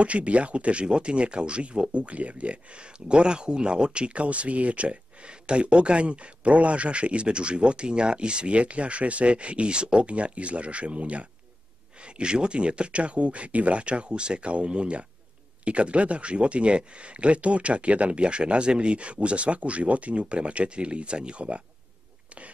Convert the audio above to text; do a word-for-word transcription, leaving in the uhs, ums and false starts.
Oči bijahu te životinje kao živo ugljevlje, gorahu na oči kao svijeće. Taj oganj prolažaše između životinja i svijetljaše se i iz ognja izlažaše munja. I životinje trčahu i vraćahu se kao munja. I kad gledah životinje, gle točak jedan bijaše na zemlji uza svaku životinju prema četiri lica njihova.